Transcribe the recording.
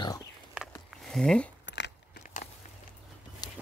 Huh?